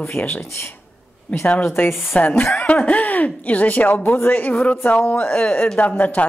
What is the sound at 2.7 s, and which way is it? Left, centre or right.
Speech, left.